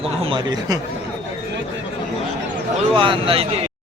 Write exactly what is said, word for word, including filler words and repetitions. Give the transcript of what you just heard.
மாறி. பொதுவாக அந்த இது.